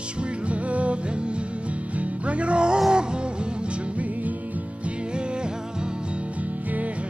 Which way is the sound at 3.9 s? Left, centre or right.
Right.